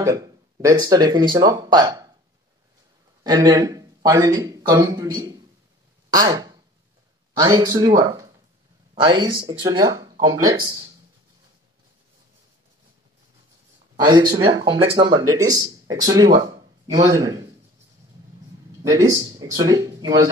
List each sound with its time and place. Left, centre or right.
0.0 s speech: centre
3.3 s speech: centre
6.0 s a sound: centre
7.3 s speech: centre
14.3 s speech: centre
18.9 s speech: centre